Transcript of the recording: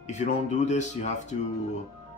If you don't do this, you have to